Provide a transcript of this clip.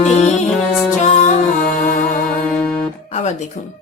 নিশ্চয়। আবার দেখুন।